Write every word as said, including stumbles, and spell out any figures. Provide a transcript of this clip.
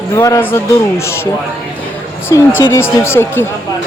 Два рази дорожче. Це інтересні всякі.